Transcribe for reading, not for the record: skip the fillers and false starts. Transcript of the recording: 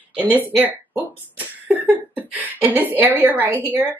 In this area, oops, in this area right here.